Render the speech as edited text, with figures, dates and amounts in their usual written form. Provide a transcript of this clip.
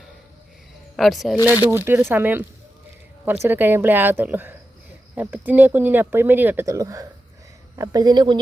Out സൈഡിലെ ഡ്യൂട്ടിയുടെ സമയം കുറച്ചുകൂടെ കഴിയുമ്പോഴേ ആകത്തുള്ളൂ. അപ്പത്തിനെ കുഞ്ഞിന് അപ്പോയിൻമെൻറ്റ് കിട്ടത്തുള്ളൂ. അപ്പോഴത്തേന് കുഞ്ഞ്.